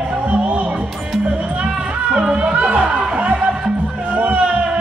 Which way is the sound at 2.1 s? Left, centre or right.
Right.